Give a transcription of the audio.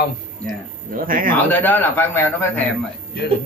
Dạ. Nửa tháng mở tới đó là phải mèo nó phải thèm rồi.